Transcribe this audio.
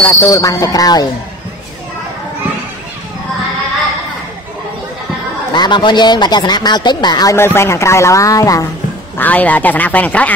បាទទូលបាំងទៅក្រោយបាទបងប្អូនយើងបាទទស្សនាបាល់តិចបាទឲ្យមើលហ្វេនខាងក្រោយឡើយហើយបាទឲ្យទស្សនាហ្វេនខាងក្រោយ។